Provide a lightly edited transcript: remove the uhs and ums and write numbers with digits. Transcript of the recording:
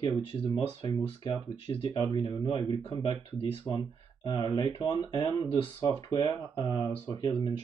Here, which is the most famous card, which is the Arduino Uno. I will come back to this one later on. And the software, so here's mentioned.